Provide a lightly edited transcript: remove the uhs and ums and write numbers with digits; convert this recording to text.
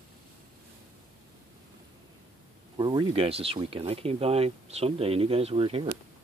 Where were you guys this weekend? I came by Sunday and you guys weren't here.